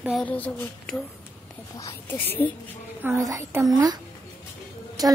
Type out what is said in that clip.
বাইরে যাবো একটু, তাই দেখাইতেছি, আমি যাইতাম না। চল।